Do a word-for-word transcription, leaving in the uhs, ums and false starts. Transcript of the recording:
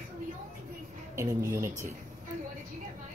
and in unity.